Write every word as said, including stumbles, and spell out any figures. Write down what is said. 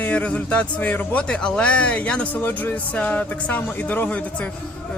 Результат своєї роботи, але я насолоджуюся так само і дорогою до цих.